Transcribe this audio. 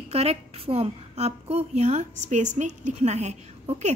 Correct form आपको यहाँ space में लिखना है। ओके।